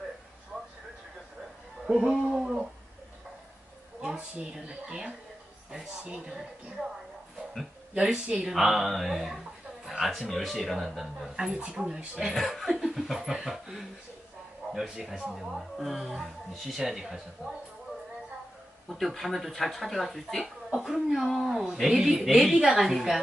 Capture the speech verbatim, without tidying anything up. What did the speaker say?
열 시에 일어날게요. 열 시에 일어날게요. 응? 열 시에 일어날게요. 아, 예. 아침 열 시에 일어난다는 줄 알았어요. 아니, 지금 열 시에. 열 시에 가신대, 엄마. 응. 쉬셔야지, 가셔서. 어때, 밤에도 잘 찾아갈 수 있지? 어, 그럼요. 내비, 내비, 내비, 내비가 가니까.